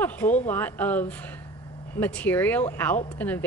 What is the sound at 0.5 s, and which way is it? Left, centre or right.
Speech, centre.